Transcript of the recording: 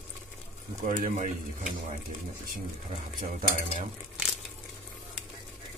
ꯀꯨꯀꯔꯁꯦ ꯃꯔꯤꯁꯦ ꯈꯔ ꯅꯨꯡꯉꯥꯏꯇꯦ, ꯑꯗꯨꯅ ꯏꯁꯤꯡꯁꯦ ꯈꯔ ꯍꯥꯞꯆꯕ ꯇꯥꯔꯦ ꯃꯌꯥꯝ꯫